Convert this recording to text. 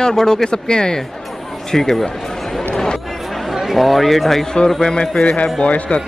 और बड़ों के सबके हैं ये। ठीक है भैया। और ये 250 रुपये में फिर है बॉयज़ का।